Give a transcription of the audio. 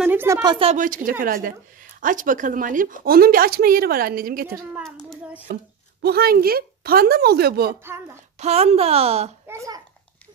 Hepsinden pastel boya çıkacak herhalde. Aç bakalım anneciğim. Onun bir açma yeri var anneciğim, getir. Ben burada Bu hangi? Panda mı oluyor bu? Panda. Panda. Ya sen.